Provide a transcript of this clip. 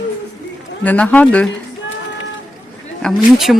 Не нагадує? А мені чому.